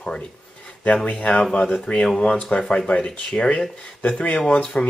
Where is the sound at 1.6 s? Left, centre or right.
Centre.